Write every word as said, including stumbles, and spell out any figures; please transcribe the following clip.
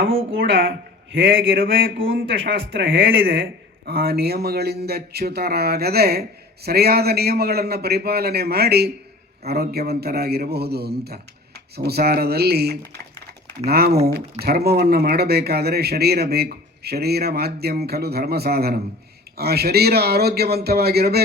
ನಾವು ಕೂಡ ಹೇಗಿರಬೇಕು ಅಂತ ಶಾಸ್ತ್ರ ಹೇಳಿದೆ, ಆ ನಿಯಮಗಳಿಂದ ಚ್ಯುತರಾಗದೆ ಸರಿಯಾದ ನಿಯಮಗಳನ್ನು ಪರಿಪಾಲನೆ ಮಾಡಿ ಆರೋಗ್ಯವಂತರಾಗಿರಬಹುದು ಅಂತ. ಸಂಸಾರದಲ್ಲಿ ನಾವು ಧರ್ಮವನ್ನು ಮಾಡಬೇಕಾದರೆ ಶರೀರ ಬೇಕು. ಶರೀರ ಮಾಧ್ಯಮ ಖಲು ಧರ್ಮ ಸಾಧನಂ. ಆ ಶರೀರ ಆರೋಗ್ಯವಂತವಾಗಿರಬೇಕು.